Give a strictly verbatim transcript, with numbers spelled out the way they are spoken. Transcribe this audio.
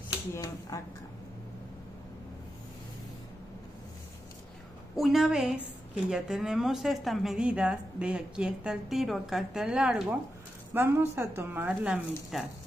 cien acá. Una vez que ya tenemos estas medidas, de aquí está el tiro, acá está el largo, vamos a tomar la mitad.